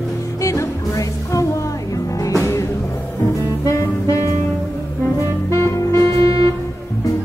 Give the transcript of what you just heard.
In a phrase, how I feel.